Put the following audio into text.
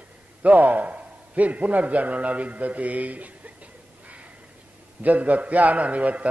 तो फिर पुनर्जन्म न विद्यते। जद गत्या न निवर्तन्ते।